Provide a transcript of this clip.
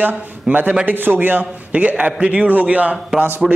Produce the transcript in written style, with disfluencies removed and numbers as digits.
Mathematics हो गया, ठीक है, एप्टीट्यूड हो गया, ट्रांसपोर्टेशन।